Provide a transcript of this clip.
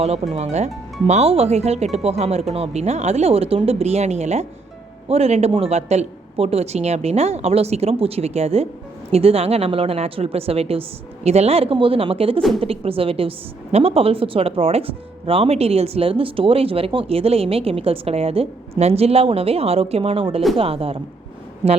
Follow பண்ணுவாங்க. மாவு வகைகள் கெட்டு போகாமல் இருக்கணும் அப்படின்னா அதில் ஒரு துண்டு பிரியாணி இலை, ஒரு 2-3 வத்தல் போட்டு வச்சிங்க அப்படின்னா அவ்வளோ சீக்கிரம் பூச்சி வைக்காது. இதுதாங்க நம்மளோட நேச்சுரல் ப்ரிசர்வேட்டிவ்ஸ். இதெல்லாம் இருக்கும்போது நமக்கு எதுக்கு சிந்தட்டிக் ப்ரிசர்வேட்டிவ்ஸ்? நம்ம பவல் ஃபுட்ஸோட ப்ராடக்ட்ஸ் ரா மெட்டீரியல்ஸ்லேருந்து ஸ்டோரேஜ் வரைக்கும் எதுலேயுமே கெமிக்கல்ஸ் கிடையாது. நஞ்சில்லா உணவே ஆரோக்கியமான உடலுக்கு ஆதாரம்.